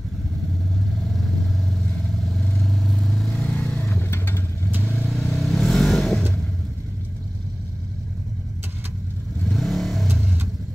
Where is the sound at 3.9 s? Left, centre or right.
Left.